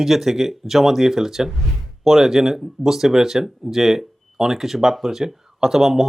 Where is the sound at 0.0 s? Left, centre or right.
Centre.